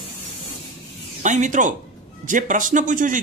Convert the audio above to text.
અહીં મિત્રો, જે પ્રશ્ન પૂછ્યો છે.